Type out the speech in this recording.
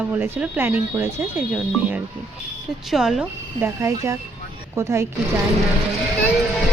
বলেছিল, প্ল্যানিং করেছে, সেই জন্যই আর কি। তো চলো দেখাই যাক কোথায় কি যায় না যায়।